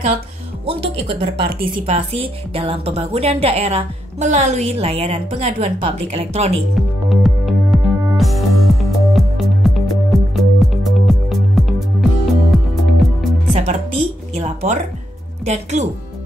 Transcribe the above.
Untuk ikut berpartisipasi dalam pembangunan daerah melalui layanan pengaduan publik elektronik. Seperti iLapor dan Clue.